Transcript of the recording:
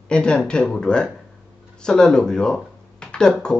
Indent ထည့်ဖို့အတွက် select လုပ်ပြီးတော့ tab ခုံ။